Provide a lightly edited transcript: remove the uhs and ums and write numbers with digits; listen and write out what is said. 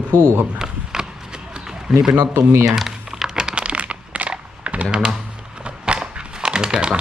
ผู้ครับ อันนี้เป็นน็อตตัวเมีย เดี๋ยวนะครับเนาะ เดี๋ยวแกะก่อน